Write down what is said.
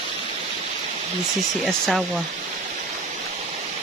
Busy si asawa.